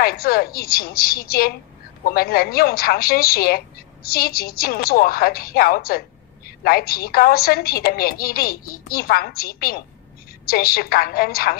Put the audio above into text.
在这疫情期间，我们能用长生学积极静坐和调整，来提高身体的免疫力，以预防疾病，真是感恩长。